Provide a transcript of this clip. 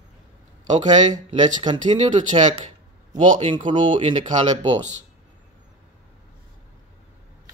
Okay, let's continue to check what included in the color box.